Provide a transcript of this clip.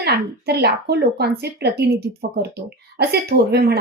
नाही, तर लाखो लोकांचे प्रतिनिधित्व करतो, असे थोरवे म्हणाले.